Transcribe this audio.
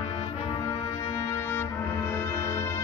(no speech)